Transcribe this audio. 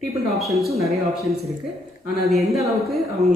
Treatment ஆப்ஷன்ஸும் நிறைய options இருக்குது. ஆனால் அது எந்த அளவுக்கு அவங்க